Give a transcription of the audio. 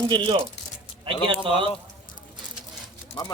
લ્યો. 1100.